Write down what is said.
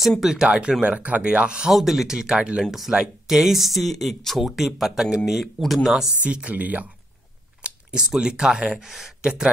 Simple title में रखा गया, How the Little Kite Learned to Fly, कैसे एक छोटे पतंग ने उड़ना सीख लिया। इसको लिखा है। कैथरीन।